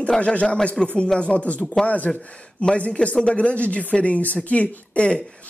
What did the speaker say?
Entrar já já mais profundo nas notas do Quasar, mas em questão da grande diferença aqui é: